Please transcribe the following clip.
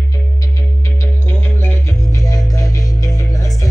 Con la lluvia cayendo en las